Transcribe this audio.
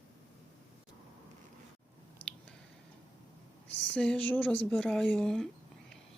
Сижу, розбираю.